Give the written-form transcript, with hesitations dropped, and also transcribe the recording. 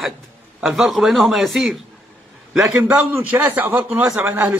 الفرق بينهما يسير، لكن بون شاسع وفرق واسع بين أهل.